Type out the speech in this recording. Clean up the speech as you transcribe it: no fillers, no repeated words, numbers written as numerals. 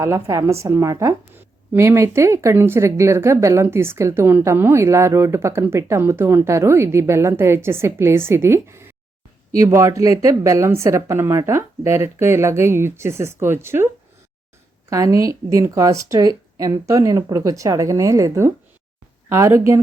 చాలా ఫేమస్ అన్నమాట. మేమైతే ఇక్కడ నుంచి రెగ్యులర్గా బెల్లం తీసుకెళ్తూ ఉంటాము. ఇలా రోడ్డు పక్కన పెట్టి అమ్ముతూ ఉంటారు. ఇది బెల్లం తయారు చేసే ప్లేస్ ఇది. ఈ బాటిల్ అయితే బెల్లం సిరప్ అన్నమాట. డైరెక్ట్గా ఇలాగే యూజ్ చేసేసుకోవచ్చు. కానీ దీని కాస్ట్ ఎంతో నేను ఇప్పటికొచ్చి అడగనే లేదు. ఆరోగ్యానికి.